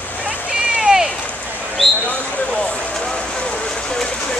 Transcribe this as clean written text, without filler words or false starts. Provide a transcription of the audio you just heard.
Vicky!